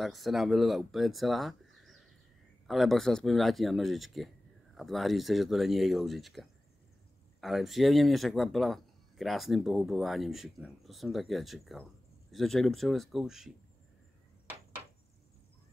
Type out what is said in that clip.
Tak se nám vylila úplně celá, ale pak se aspoň vrátí na nožičky a tváří se, že to není její loužička. Ale příjemně mě překvapila krásným pohupováním šikmem. To jsem také čekal. Když to člověk dopředu nezkouší.